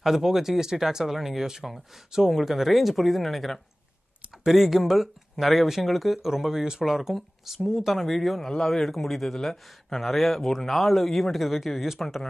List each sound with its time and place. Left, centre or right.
0.0 s speech: centre